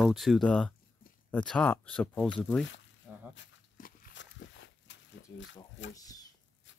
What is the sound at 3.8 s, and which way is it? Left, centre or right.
Walk, left.